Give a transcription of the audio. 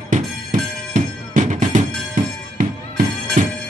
(no speech)